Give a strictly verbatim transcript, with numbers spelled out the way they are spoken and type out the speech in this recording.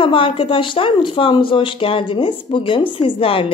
Merhaba arkadaşlar, mutfağımıza hoş geldiniz. Bugün sizlerle